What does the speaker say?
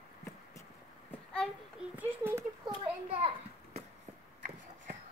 You just need to put it in there.